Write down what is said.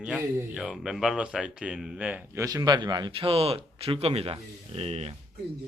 예. 요 맨발로 사이트에 있는데 요 신발이 많이 펴줄 겁니다. 예. 예. 그 이제.